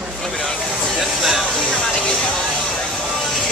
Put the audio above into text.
Yes, ma'am.